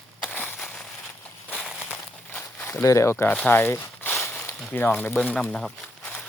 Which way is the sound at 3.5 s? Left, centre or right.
Left.